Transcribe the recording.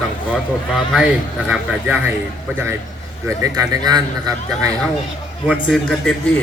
ต้องขอโทษขออภัยนะครับแต่อย่าให้บ่อยากให้เกิดในการในงานนะครับอยากให้เฮามวนซืนกันเต็มที่